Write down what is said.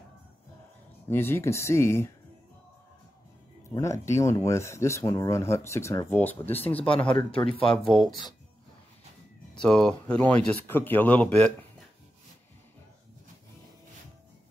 And as you can see, we're not dealing with this one. Will run 600 volts, but this thing's about 135 volts. So it'll only just cook you a little bit.